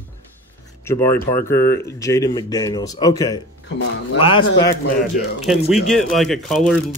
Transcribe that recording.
Jabari Parker, Jaden McDaniels. Okay. Come on. Last pack magic. Can we get like a colored?